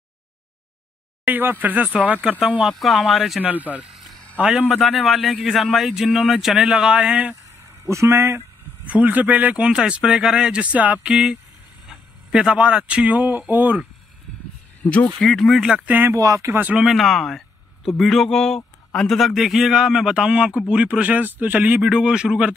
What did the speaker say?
एक बार फिर से स्वागत करता हूं आपका हमारे चैनल पर। आज हम बताने वाले हैं कि किसान भाई जिन्होंने चने लगाए हैं उसमें फूल से पहले कौन सा स्प्रे करें जिससे आपकी पैदावार अच्छी हो और जो कीट मीट लगते हैं वो आपकी फसलों में ना आए। तो वीडियो को अंत तक देखिएगा, मैं बताऊंगा आपको पूरी प्रोसेस। तो चलिए वीडियो को शुरू करते।